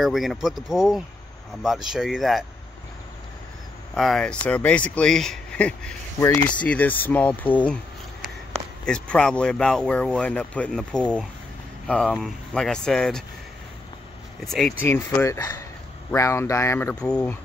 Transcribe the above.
Where are we going to put the pool? I'm about to show you that. All right, so basically where you see this small pool is probably about where we'll end up putting the pool. Like I said, it's 18-foot round diameter pool.